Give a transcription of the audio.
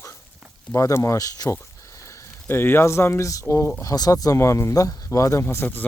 Badem ağaç çok. Yazdan biz o hasat zamanında, badem hasatı.